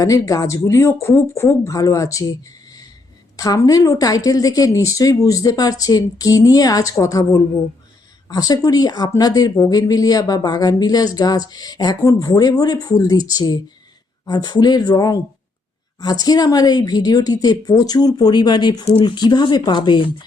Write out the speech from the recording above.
বাগানের গাছগুলিও খুব খুব ভালো আছে। থাম্বনেল ও টাইটেল দেখে নিশ্চয়ই বুঝতে পারছেন কী নিয়ে আজ কথা বলবো। আশা করি আপনাদের বোগেনভিলিয়া বা বাগানবিলাস গাছ এখন ভরে ভরে ফুল দিচ্ছে। আর ফুলের রং, আজকের আমার এই ভিডিওটিতে প্রচুর পরিমাণে ফুল কিভাবে পাবেন।